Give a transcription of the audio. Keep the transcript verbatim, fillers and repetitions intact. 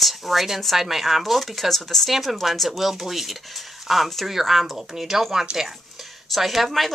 right inside my envelope, because with the Stampin' Blends it will bleed um, through your envelope, and you don't want that. So I have my